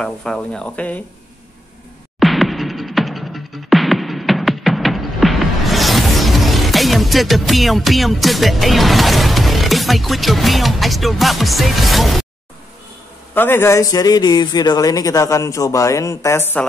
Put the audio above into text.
File-filenya, oke. AM to the PM, PM to the AM. If I quit your BM, I still rock Mercedes. Oke guys, jadi di video kali ini kita akan cobain tes salah